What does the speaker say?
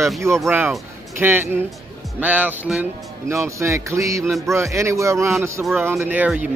If you around Canton, Massillon, you know what I'm saying, Cleveland, bro, anywhere around the surrounding area,